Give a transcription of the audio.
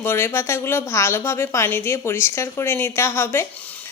বড়ই পাতাগুলো ভালোভাবে পানি দিয়ে পরিষ্কার করে নিতে হবে।